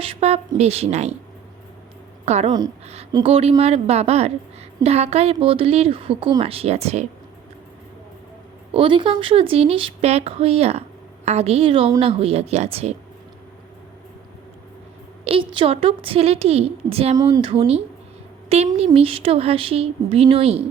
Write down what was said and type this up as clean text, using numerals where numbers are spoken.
আসবাব বেশি নাই, কারণ গরিমার বাবার ঢাকায় বদলির হুকুম আসিয়াছে। অধিকাংশ জিনিস প্যাক হইয়া আগেই রওনা হইয়া গিয়াছে। এই চটক ছেলেটি যেমন ধনী, তেমনি মিষ্টভাষী, বিনয়ী।